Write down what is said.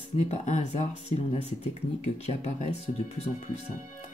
Ce n'est pas un hasard si l'on a ces techniques qui apparaissent de plus en plus.